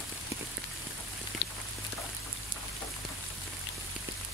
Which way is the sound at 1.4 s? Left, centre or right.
Left.